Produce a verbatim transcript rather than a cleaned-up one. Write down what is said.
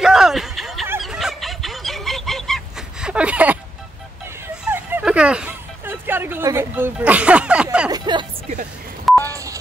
God! Okay. Okay. That's gotta go in Okay. my blooper. That's good.